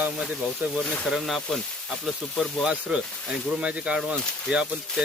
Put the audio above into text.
मध्ये भाऊसाहेब वर्णे सरांना आपण आपलं सुपर भुआस्त्र आणि grow magic advance हे आपण.